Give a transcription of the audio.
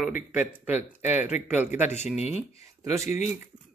Rig belt kita di sini. Terus ini.